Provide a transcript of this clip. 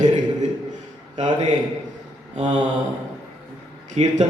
జరిగింది. కానీ కీర్తన.